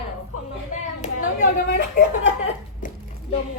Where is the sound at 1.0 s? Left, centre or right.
Left.